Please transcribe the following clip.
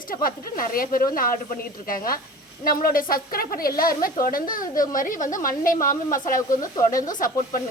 பார்த்துட்டு நிறைய பேர் வந்து ஆர்டர் பண்ணிக்கிட்டு இருக்காங்க. நம்மளோட சப்ஸ்கிரைபர் எல்லாருமே தொடர்ந்து இது மாதிரி வந்து மண்ணை மாமி மசாலாவுக்கு வந்து தொடர்ந்து சப்போர்ட் பண்ணுங்க.